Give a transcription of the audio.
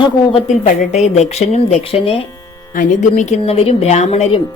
കൂപത്തിൽ പെടട്ടെ. ദക്ഷനും ദക്ഷനെ അനുഗമിക്കുന്നവരും ബ്രാഹ്മണരും.